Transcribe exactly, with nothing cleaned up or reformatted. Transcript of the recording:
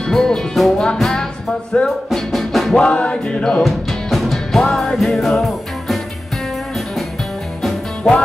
So I ask myself, why get up? Why get up? Why?